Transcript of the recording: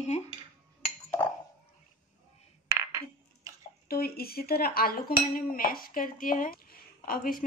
हैं। तो इसी तरह आलू को मैंने मैश कर दिया है। अब इसमें।